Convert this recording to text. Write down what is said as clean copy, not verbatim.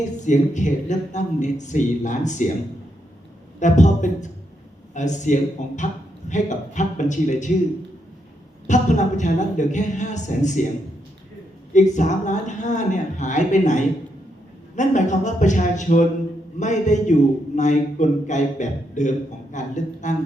เสียงเขตเลือกตั้งเนี่ย4 ล้านเสียง แต่พอเป็น เสียงของพรรคให้กับพรรคบัญชีรายชื่อ พรรคพลังประชารัฐเหลือแค่500,000เสียง อีก3.5 ล้านเนี่ยหายไปไหน นั่นหมายความว่าประชาชนไม่ได้อยู่ในกลไกแบบเดิมของการเลือกตั้ง